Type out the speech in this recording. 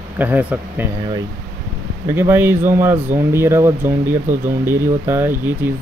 कह सकते हैं भाई। क्योंकि भाई जो हमारा जॉन डियर है वो जॉन डियर तो जॉन डियर ही होता है, ये चीज़।